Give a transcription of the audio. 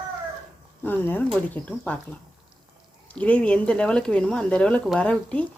கொஞ்ச நேரம் கொதிக்கட்டும், பார்க்கலாம். கிரேவி எந்த லெவலுக்கு வேணுமோ அந்த லெவலுக்கு வர விட்டி.